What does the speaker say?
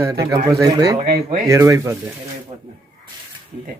Decompose అయిపోయి అలాగైపోయి ఎరువు అయిపోద్ది. ఎరువైపోతుంది అంతే.